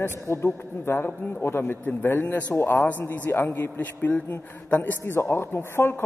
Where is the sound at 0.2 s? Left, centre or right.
Left.